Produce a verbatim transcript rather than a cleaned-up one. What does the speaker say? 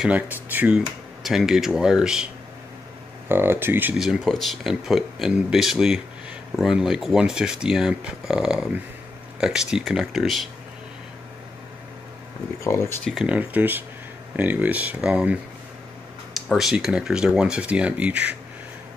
Connect two ten gauge wires uh, to each of these inputs and put and basically run like one fifty amp um, X T connectors. What are they called? X T connectors? Anyways, um, R C connectors, they're one fifty amp each.